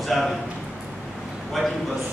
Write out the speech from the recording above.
Observing, working.